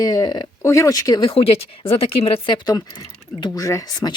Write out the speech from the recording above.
Огірочки виходять за таким рецептом дуже смачні.